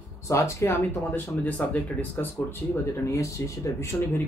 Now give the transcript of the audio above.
so আজকে আমি তোমাদের সামনে যে সাবজেক্টটা ডিসকাস করছি বা যেটা নিয়ে এসেছি সেটা ভীষণই ভেরি